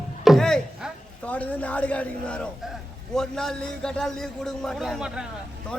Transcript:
ஏய், தொடர்ந்து நாடு காட்டிக்கணும் வரோம். ஒரு நாள் லீவ் கேட்டால் லீவ் கொடுக்க மாட்டாங்க. மாட்டாங்க.